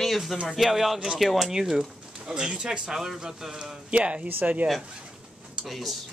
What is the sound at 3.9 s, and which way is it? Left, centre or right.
Speech, right.